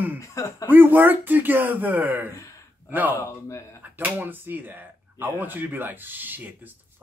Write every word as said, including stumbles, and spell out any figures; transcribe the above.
We work together. No, Oh, man. I don't want to see that. I want you to be like, shit, this is the